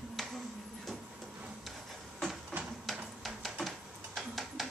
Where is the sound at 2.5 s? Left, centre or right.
Right.